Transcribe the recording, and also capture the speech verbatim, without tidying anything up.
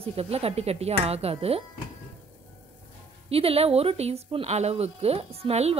சீக்கிரத்தில் கட்டி கட்டியாக ஆகாது. இதில் ஒரு டீஸ்பூன் அளவுக்கு ஸ்மெல்.